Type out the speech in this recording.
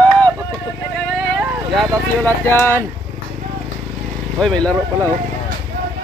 Shout out sa iyo lahat dyan. Hoy, may laro pala oh.